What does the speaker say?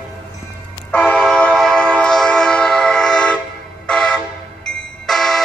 (no speech)